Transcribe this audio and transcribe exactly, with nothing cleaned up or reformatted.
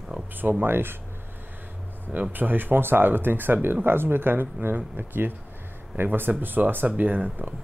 A pessoa mais, a pessoa responsável tem que saber. No caso do mecânico, né, aqui é que vai ser a pessoa a saber, né? Então,